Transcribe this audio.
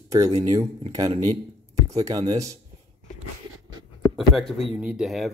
Fairly new and kind of neat. If you click on this, effectively you need to have